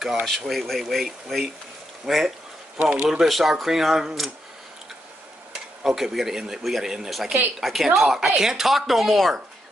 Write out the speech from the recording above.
Gosh, wait, wait, wait, wait, wait. Put a little bit of sour cream on. Okay, we got to end it. We got to end this. I can't talk. I can't talk no more.